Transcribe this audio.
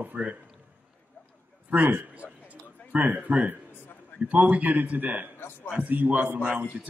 Fred. Fred. Before we get into that, I see you walking around with your